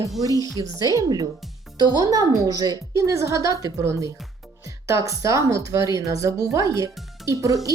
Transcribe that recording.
Горіхи в землю, то вона може і не згадати про них. Так само тварина забуває і про